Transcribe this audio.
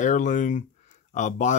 Heirloom.